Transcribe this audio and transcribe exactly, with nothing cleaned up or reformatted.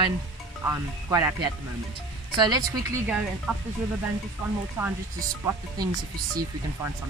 I'm quite happy at the moment. So let's quickly go and up this riverbank just one more time just to spot the things, if you see if we can find something.